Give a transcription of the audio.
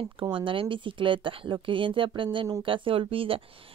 Como andar en bicicleta, lo que bien se aprende nunca se olvida.